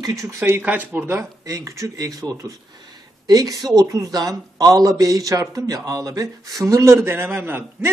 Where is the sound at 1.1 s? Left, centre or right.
Right.